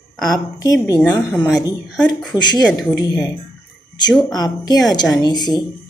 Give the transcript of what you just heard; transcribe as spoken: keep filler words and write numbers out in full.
आपके बिना हमारी हर खुशी अधूरी है, जो आपके आ जाने से।